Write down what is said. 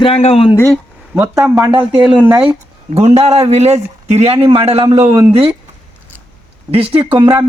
చిత్రంగా ఉంది. మొత్తం బండలు తేలు ఉన్నాయి. గుండాల విలేజ్ తిర్యాని మండలంలో ఉంది. డిస్టిక్ కొమ్రం.